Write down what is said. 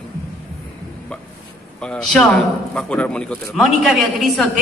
Yo, Va a jurar Mónica Otero. Mónica Beatriz Otero.